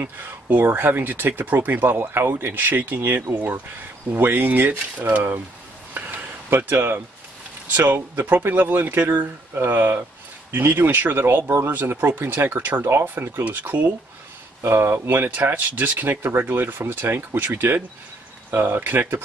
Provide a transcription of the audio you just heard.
Or having to take the propane bottle out and shaking it or weighing it. So the propane level indicator, you need to ensure that all burners in the propane tank are turned off and the grill is cool. When attached, disconnect the regulator from the tank, which we did. Connect the